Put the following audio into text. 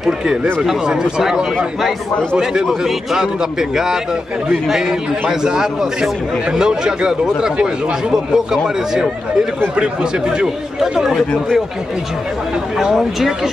Por quê? Lembra que você disse agora que eu gostei do resultado, da pegada, do empenho, mas a atuação não te agradou. Outra coisa, o Juba pouco apareceu. Ele cumpriu o que você pediu? Todo mundo cumpriu o que eu pedi. É um dia que